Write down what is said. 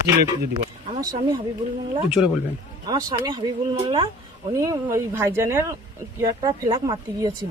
যদি আমার স্বামী হাবিবুল মোল্লা। একটু জোরে বলবেন। আমার স্বামী হাবিবুল মোল্লা, উনি ওই ভাইজানের কি একটা ফ্ল্যাগ মারতে গিয়েছিল।